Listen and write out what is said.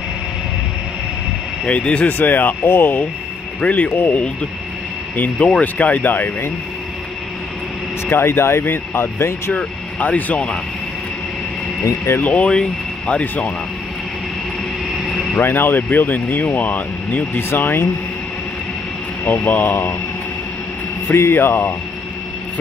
Okay, this is a old, really old indoor skydiving. Skydiving Adventure Arizona in Eloy, Arizona. Right now they're building new design of free.